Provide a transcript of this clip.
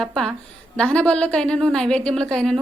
తప్ప దహన బలులకైనను నైవేద్యములకైనను.